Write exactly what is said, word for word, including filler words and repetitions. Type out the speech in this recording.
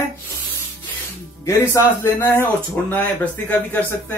गहरी सांस लेना है और छोड़ना है। भस्त्रिका भी कर सकते हैं।